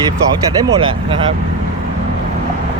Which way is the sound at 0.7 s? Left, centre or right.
Centre.